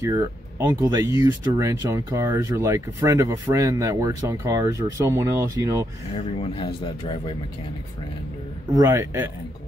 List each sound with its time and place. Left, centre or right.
0.0 s speech: centre
6.4 s a man's voice: left
8.7 s speech: centre